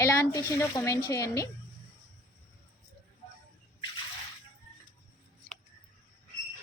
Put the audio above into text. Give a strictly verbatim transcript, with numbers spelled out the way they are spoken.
ఎలా అనిపించిందో కామెంట్ చేయండి.